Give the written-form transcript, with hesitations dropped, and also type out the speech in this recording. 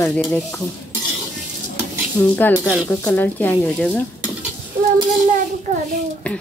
कर दिया, देखो हल्का हल्का हल्का कलर चेंज हो जाएगा। मम्मी मैं भी करूँ।